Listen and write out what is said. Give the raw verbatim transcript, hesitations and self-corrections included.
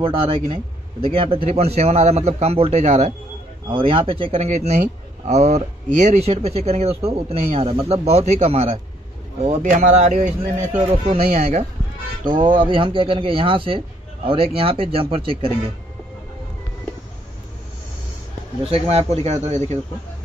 Volt आ रहा है कि नहीं। तो देखिए यहाँ पे three point seven आ रहा है, मतलब कम वोल्टेज आ रहा है। और यहाँ पे चेक करेंगे इतने ही, और ये रीसेट पे चेक करेंगे दोस्तों उतने ही आ रहा है, मतलब बहुत ही कम आ रहा है। तो अभी हमारा ऑडियो इसमें में तो दोस्तों नहीं आएगा। तो अभी हम क्या करेंगे, यहाँ से और एक यहाँ पे जंपर चेक करेंगे, जैसे कि मैं आपको दिखा देता हूँ। ये देखिए दोस्तों।